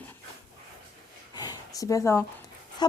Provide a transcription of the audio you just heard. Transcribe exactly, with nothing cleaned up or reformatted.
집에서.